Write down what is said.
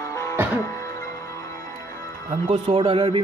हमको $100 भी।